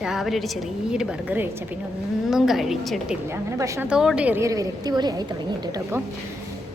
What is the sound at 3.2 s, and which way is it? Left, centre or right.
A woman's voice, centre.